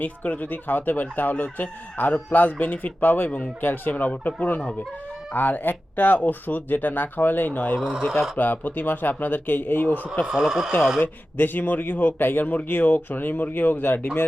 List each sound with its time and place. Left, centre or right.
0.0 s speech: left
7.8 s speech: centre
8.4 s speech: left
10.3 s speech: centre
11.0 s speech: left